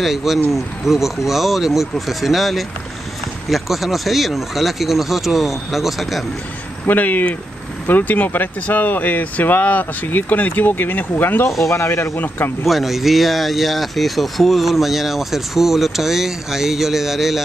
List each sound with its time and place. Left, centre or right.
0.0 s speech: centre
6.9 s speech: left
11.7 s speech: left
12.2 s speech: left
12.6 s speech: centre